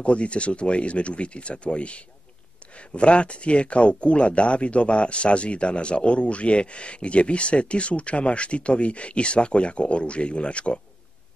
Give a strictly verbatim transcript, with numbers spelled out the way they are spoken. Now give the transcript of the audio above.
Jagodice su tvoje između vitica tvojih. Vrat ti je kao kula Davidova sazidana za oružje, gdje vise tisućama štitovi i svakojako oružje junačko.